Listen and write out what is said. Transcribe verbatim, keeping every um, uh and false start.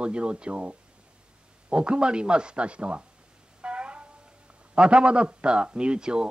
次郎長、奥まりました人が頭だった身内を。